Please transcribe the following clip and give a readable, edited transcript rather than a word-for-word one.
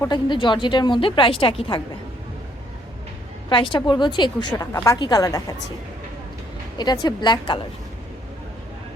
ওটা কিন্তু জর্জেটের মধ্যে, প্রাইসটা একই থাকবে। প্রাইসটা পড়বে হচ্ছে 2100 টাকা। বাকি কালার দেখাচ্ছি। এটা হচ্ছে ব্ল্যাক কালার।